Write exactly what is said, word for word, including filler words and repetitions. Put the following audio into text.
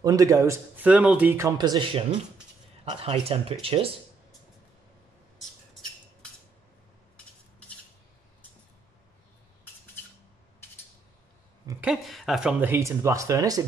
undergoes thermal decomposition at high temperatures. Okay, uh, from the heat in the blast furnace, it